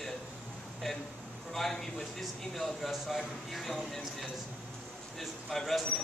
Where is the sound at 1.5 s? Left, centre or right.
Centre.